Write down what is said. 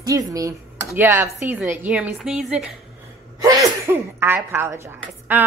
Excuse me. Yeah, I've seasoned it. You hear me sneezing? I apologize.